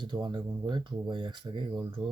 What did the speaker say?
One গুণ করে two by x থাকে ইকুয়াল টু।